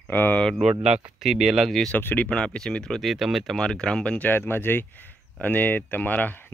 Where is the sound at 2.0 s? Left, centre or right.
Left.